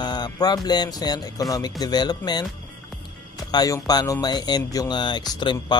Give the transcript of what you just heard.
Problems, yan, economic development, tsaka yung paano ma-end yung extreme poverty.